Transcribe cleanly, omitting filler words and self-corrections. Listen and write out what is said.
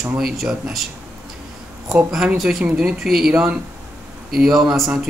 شما ایجاد نشه. خب، همینطور که می‌دونید توی ایران یا مثلا توی